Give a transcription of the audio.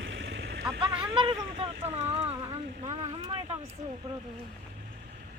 아빠는 한 마리도 못 잡았잖아. 나는 한 마리 잡았어, 그래도.